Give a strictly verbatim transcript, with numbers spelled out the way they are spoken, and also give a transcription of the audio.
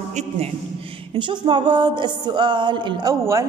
اثنين. نشوف مع بعض السؤال الأول.